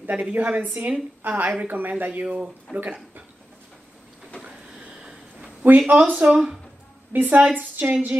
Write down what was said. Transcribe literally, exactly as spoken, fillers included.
That if you haven't seen, uh, I recommend that you look it up. We also, besides changing